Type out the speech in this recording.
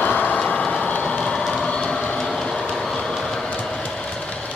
(no speech)